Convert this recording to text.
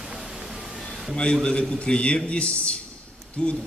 Маю велику приємність тут.